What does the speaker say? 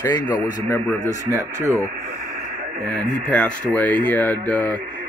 Tango was a member of this net too, and he passed away. He had